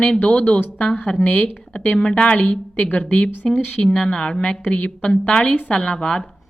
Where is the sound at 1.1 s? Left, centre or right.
Left.